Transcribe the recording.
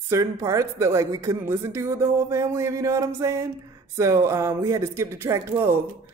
certain parts that like we couldn't listen to with the whole family, if you know what I'm saying. So we had to skip to track 12.